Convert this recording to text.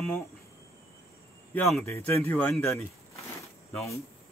Mo yang de chen thiu ani dani. Nong.